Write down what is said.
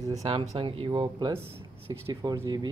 This is a Samsung Evo Plus 64 GB.